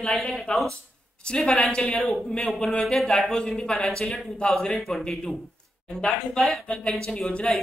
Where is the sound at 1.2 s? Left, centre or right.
Centre.